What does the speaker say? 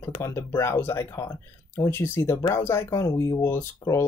Click on the browse icon. Once you see the browse icon, we will scroll